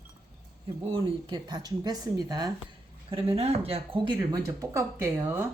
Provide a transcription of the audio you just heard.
무는 이렇게 다 준비했습니다. 그러면은 이제 고기를 먼저 볶아 볼게요.